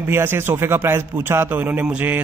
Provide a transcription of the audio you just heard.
भैया से सोफे का प्राइस पूछा तो इन्होंने मुझे